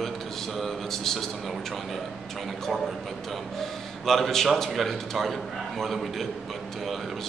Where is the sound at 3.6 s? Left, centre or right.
Centre.